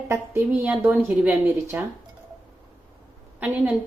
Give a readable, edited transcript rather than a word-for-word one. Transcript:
टाकते मी या 2 हिरव्या मिरच्या आणि नंतर.